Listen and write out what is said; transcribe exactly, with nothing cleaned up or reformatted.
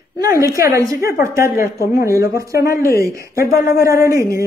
Noi le chiave anziché portarle al comune, glielo portiamo a lei e va a lavorare lì.